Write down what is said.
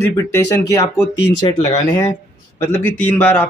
Repetition के आपको 3 set लगाने हैं, मतलब कि 3 बार।